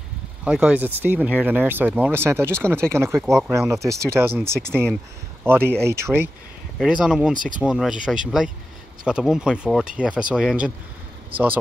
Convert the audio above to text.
Hi guys, it's Stephen here at Airside Motor Centre. I'm just going to take on a quick walk around of this 2016 Audi A3. It is on a 161 registration plate. It's got the 1.4 TFSI engine. It's also